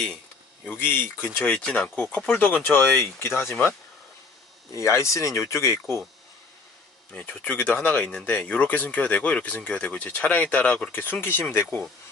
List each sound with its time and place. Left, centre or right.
0.7 s speech: left
1.5 s speech: centre
2.3 s speech: left
4.7 s speech: left
7.1 s speech: left